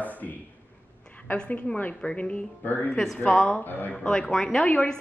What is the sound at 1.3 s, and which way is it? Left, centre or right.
A woman's voice, left.